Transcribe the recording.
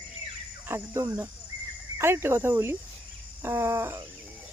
একদম না। আরেকটা কথা বলি।